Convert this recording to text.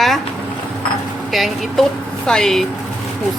แก๋งอีตุ๊ดใส่หมู